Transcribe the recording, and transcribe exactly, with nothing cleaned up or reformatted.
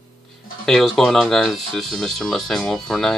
Hey, what's going on, guys? This is Mister Mustang one four nine.